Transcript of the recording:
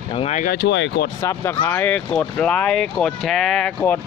ยังไงก็ช่วยกด subscribe กดไลค์กดแชร์กด